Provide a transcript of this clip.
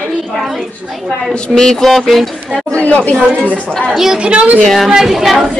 It's me vlogging. Probably not be holding this one. You can always subscribe if you have.